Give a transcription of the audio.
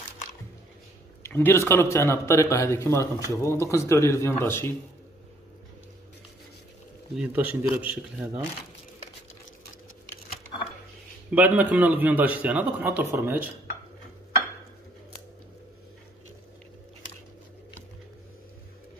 نديرو سكالوب تاعنا بالطريقة هذه كما راكم تشوفوا. دوك نزيدو عليه ال viande hachée. ال viande hachée نديروها بالشكل هذا. بعد ما كملنا ال viande hachée تاعنا دوك نحطو الفرماج.